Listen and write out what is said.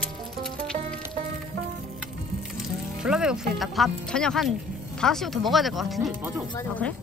졸라 배고프겠다. 밥 저녁 한 5시부터 먹어야 될 것 같은데. 응, 맞아. 아, 그래?